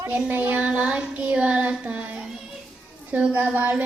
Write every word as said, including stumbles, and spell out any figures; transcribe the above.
என்னை ஆளாக்கி வளர்த்தாய். சுக வாழ்வு.